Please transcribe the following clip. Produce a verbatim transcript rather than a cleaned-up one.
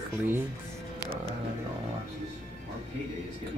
Lee.